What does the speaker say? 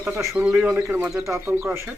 কথাটা শুনলেই অনেকের মাঝে একটা আতঙ্ক আসে।